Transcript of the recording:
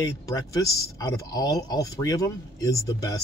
Breakfast out of all three of them is the best.